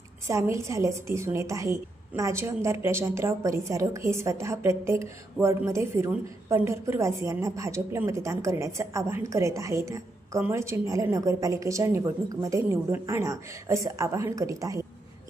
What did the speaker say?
सामील झाल्याचं दिसून येत आहे. माजी आमदार प्रशांतराव परिचारक हे स्वतः प्रत्येक वॉर्डमध्ये फिरून पंढरपूरवासियांना भाजपला मतदान करण्याचं आवाहन करत आहेत. कमळ चिन्हाला नगरपालिकेच्या निवडणुकीमध्ये निवडून आणा असं आवाहन करीत आहे.